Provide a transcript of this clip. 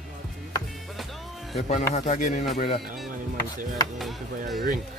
Pepper not hot again, you know, brother. No, man, man say right now, pepper your ring.